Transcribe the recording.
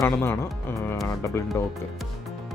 കാണുന്നതാണ് Dublin dock.